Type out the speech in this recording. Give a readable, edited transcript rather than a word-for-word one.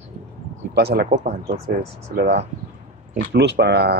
el pase a la Copa, entonces se le da un plus para